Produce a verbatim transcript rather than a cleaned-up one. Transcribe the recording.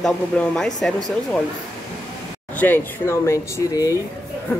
Dar um problema mais sério nos seus olhos. Gente, finalmente tirei.